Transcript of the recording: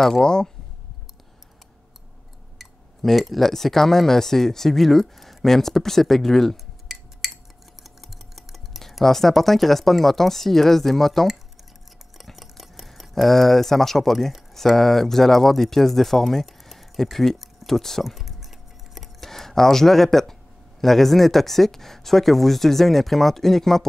À voir. Mais c'est quand même, c'est huileux, mais un petit peu plus épais que l'huile. Alors, c'est important qu'il ne reste pas de motons. S'il reste des motons, ça ne marchera pas bien. Vous allez avoir des pièces déformées et puis tout ça. Alors, je le répète, la résine est toxique, soit que vous utilisez une imprimante uniquement pour